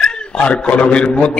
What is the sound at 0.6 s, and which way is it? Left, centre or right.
Speech, left.